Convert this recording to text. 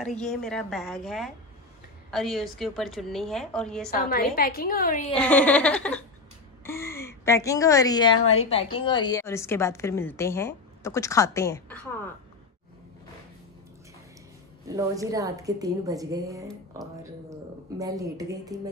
और ये मेरा बैग है और ये उसके ऊपर चुन्नी है और ये साथ में हमारी पैकिंग हो रही है। पैकिंग हो रही है, हमारी पैकिंग हो रही है। और इसके बाद फिर मिलते हैं तो कुछ खाते हैं। हाँ। लो जी, रात के 3 बज गए हैं और मैं लेट गई थी। मैं।